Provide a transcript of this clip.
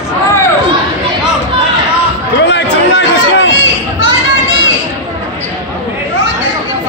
To the leg, let's go.